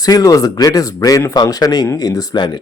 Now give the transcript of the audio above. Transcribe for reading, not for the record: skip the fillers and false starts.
Seal was the greatest brain functioning in this planet.